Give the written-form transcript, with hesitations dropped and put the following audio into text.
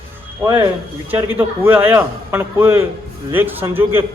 ઓય વિચાર કીધો કુએ આયા, પણ કોઈ લેખ સંજોગે.